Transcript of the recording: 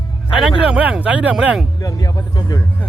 สายหนังกี่เรื่องมื้อแลง สายกี่เรื่องมื้อแลง เรื่องเดียวก็จะจบอยู่